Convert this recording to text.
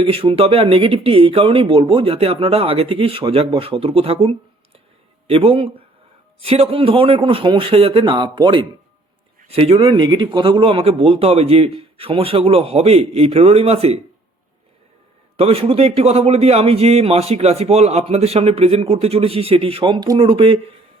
শুনতে হবে। আর নেগেটিভটি এই কারণেই বলবো যাতে আপনারা আগে থেকেই সজাগ বা সতর্ক থাকুন এবং সেরকম ধরনের কোনো সমস্যা যাতে না পড়েন, সেই জন্য নেগেটিভ কথাগুলো আমাকে বলতে হবে যে সমস্যাগুলো হবে এই ফেব্রুয়ারি মাসে। তবে শুরুতে একটি কথা বলে দিই, আমি যে মাসিক রাশিফল আপনাদের সামনে প্রেজেন্ট করতে চলেছি সেটি সম্পূর্ণরূপে